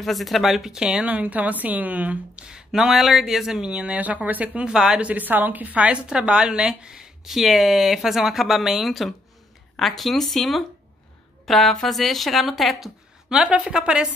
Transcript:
Fazer trabalho pequeno, então assim, não é lerdeza minha, né? Eu já conversei com vários, eles falam que faz o trabalho, né? Que é fazer um acabamento aqui em cima pra fazer chegar no teto. Não é pra ficar aparecendo.